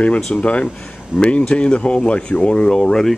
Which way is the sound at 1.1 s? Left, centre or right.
Right.